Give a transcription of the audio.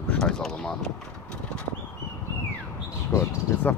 Scheißautomaten. Gut, jetzt sagt